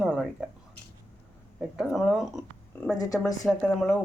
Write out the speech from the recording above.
വെള്ളം ഒഴിക്കാം. ഇട്ട് നമ്മൾ വെജിറ്റബിൾസിലൊക്കെ നമ്മൾ.